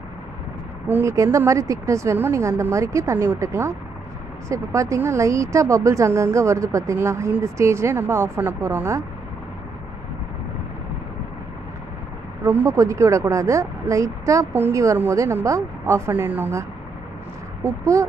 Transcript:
உங்களுக்கு எந்த மாதிரி திக்னஸ் வேணுமோ நீங்கள் அந்த மாதிரிக்கு தண்ணி விட்டுக்கலாம். ஸோ இப்போ பார்த்தீங்கன்னா லைட்டாக பபுள்ஸ் அங்கங்கே வருது பார்த்தீங்களா. இந்த ஸ்டேஜ்லேயே நம்ம ஆஃப் பண்ண போகிறோங்க. ரொம்ப கொதிக்க விடக்கூடாது. லைட்டாக பொங்கி வரும்போதே நம்ம ஆஃப் பண்ணிடணுங்க. உப்பு.